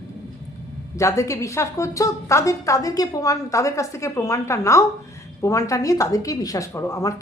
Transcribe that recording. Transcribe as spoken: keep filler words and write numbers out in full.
যাদেরকে বিশ্বাস করছো তাদের তাদেরকে প্রমাণ, তাদের কাছ থেকে প্রমাণটা নাও, প্রমাণটা নিয়ে তাদেরকেই বিশ্বাস করো। আমার।